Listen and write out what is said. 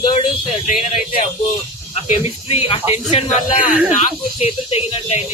Trainer అయితే అబ్బో, ఆ కెమిస్ట్రీ, ఆ టెన్షన్ వల్ల నాకు చేతులు తెగినట్లు అయింది.